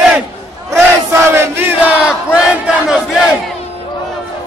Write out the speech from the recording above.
Prensa vendida, cuéntanos bien.